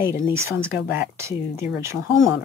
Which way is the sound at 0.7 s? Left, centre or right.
Left.